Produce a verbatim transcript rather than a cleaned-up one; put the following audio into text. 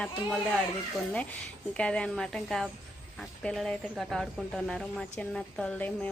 అత్తమ్మలది ఆడి దిక్కు ఉంది. ఇంకా అదే అనమాట. ఇంకా పిల్లలు అయితే ఇంకా అటు ఆడుకుంటున్నారు. మా చిన్న అత్తోళ్ళది మేము.